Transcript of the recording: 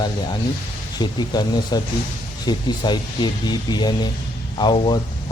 आले आणि शेती करण्यासाठी शेती साहित्य, बी बियाणे, आवत.